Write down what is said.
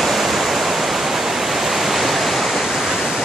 (no speech)